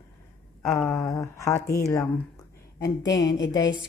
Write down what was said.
Hati lang. And then, i-dice.